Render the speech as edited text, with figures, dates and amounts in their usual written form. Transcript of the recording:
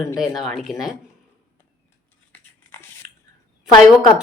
ഉണ്ട് എന്നാണ് കാണിക്കുന്നത്. Five of cups.